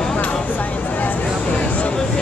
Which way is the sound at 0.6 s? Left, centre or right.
Left.